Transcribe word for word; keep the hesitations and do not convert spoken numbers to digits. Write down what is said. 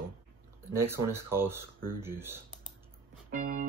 The next one is called Screw Juice.